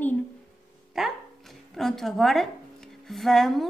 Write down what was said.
Tá? Pronto, agora vamos.